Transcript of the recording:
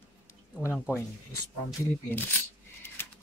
Unang coin is from Philippines.